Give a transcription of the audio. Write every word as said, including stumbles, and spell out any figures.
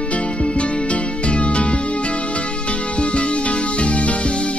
(no speech)